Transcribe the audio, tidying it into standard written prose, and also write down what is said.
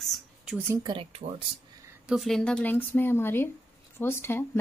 Choosing correct words. तो fill in the blanks में हमारे फर्स्ट है।